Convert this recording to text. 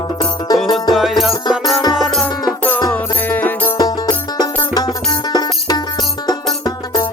ও দয়াল আমার অন্তরে।